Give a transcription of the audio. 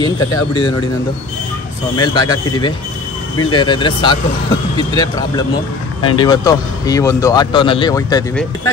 ಏನು ಕತೆ ಆಗ್ಬಿಟ್ಟಿದೆ ನೋಡಿ ನಂದು. ಸೊ ಮೇಲೆ ಬ್ಯಾಗ್ ಹಾಕಿದ್ದೀವಿ, ಬೀಳದೆ ಇರೋದ್ರೆ ಸಾಕು, ಬಿದ್ದರೆ ಪ್ರಾಬ್ಲಮ್ಮು. ಆ್ಯಂಡ್ ಇವತ್ತು ಈ ಒಂದು ಆಟೋನಲ್ಲಿ ಹೋಗ್ತಾ ಇದ್ದೀವಿ.